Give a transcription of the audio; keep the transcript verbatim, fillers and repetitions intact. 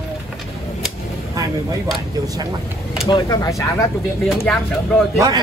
Hai mươi mấy vạn chưa sáng mắt. Bởi tao nói sáng ra chủ tiện điện giam sớm rồi.